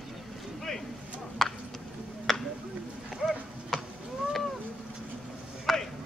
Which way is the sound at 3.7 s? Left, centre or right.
Centre.